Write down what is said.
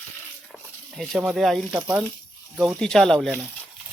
ह्याच्यामध्ये आईन टपान गवती चहा लावल्या ना.